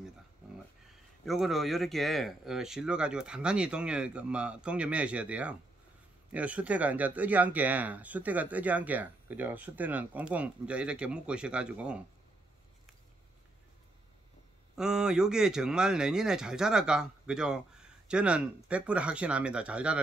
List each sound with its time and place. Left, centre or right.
1.2 s a man's voice: centre
14.8 s a man's voice: centre